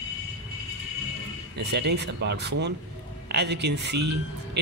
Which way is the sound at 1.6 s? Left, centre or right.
Right.